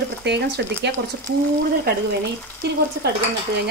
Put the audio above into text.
പ്രത്യേകം ശ്രദ്ധിക്കുക, കുറച്ച് കൂടുതൽ കടുക് വേണം. ഇത്തിരി കുറച്ച് കടുക് ഇട്ട് കഴിഞ്ഞാൽ.